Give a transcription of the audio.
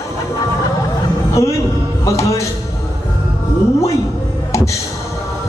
อื่น บ่เคย อุ้ย